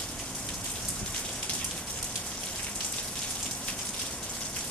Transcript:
(no speech)